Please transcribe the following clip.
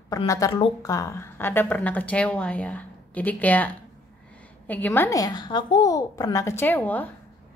Pernah terluka, ada pernah kecewa ya. Jadi kayak ya gimana ya, aku pernah kecewa.